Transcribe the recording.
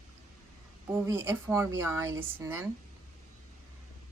Bu bir Euphorbia ailesinden.